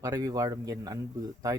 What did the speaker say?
பரவி வாழும் என் அன்பு தாய்.